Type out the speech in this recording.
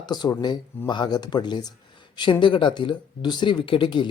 सोडणे महागात पडलेच. शिंदे गटातील दुसरी विकेट गेली.